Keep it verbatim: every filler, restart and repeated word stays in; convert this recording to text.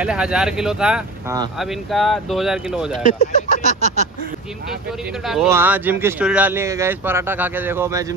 पहले हजार किलो था, हाँ, अब इनका दो हजार किलो हो जाएगा। जिम की स्टोरी भी तो डालनी। ओ हाँ, जिम की स्टोरी डालनी है गाइस। पराठा खा के देखो, मैं जिम।